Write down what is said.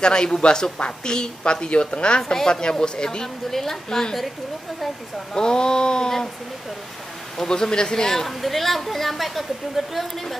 Karena Ibu Bakso Pati, Pati Jawa Tengah, tempatnya Saya tuh, Bos Edi. Alhamdulillah Pak, dari dulu kan saya di sono. Oh. Pindah di sini barusan. Oh, barusan pindah sini. Ya, alhamdulillah udah nyampe ke gedung-gedung ini. Mbak.